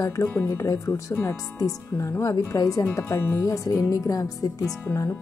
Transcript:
వాటిలో కొన్ని dry fruits, nuts తీసుకున్నాను. అవి ప్రైస్ ఎంత పడినాయి, అసలు ఎన్ని గ్రామ్స్ తీసుకున్నాను.